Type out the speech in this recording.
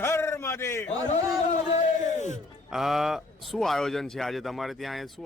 હર મહાદેવ. શું આયોજન છે આજે તમારે ત્યાં? શું?